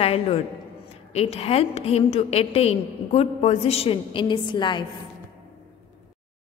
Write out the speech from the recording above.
Childhood. It helped him to attain good position in his life.